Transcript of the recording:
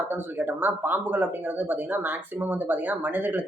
அர்த்தம்னு சொல்லி கேட்டோம்னா, பாம்புகள் அப்படிங்கிறது பார்த்தீங்கன்னா மேக்ஸிமம் வந்து பார்த்தீங்கன்னா மனிதர்களை.